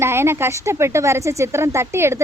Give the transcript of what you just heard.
നയന കഷ്ടപ്പെട്ട് വരച്ച ചിത്രം തട്ടിയെടുത്ത്.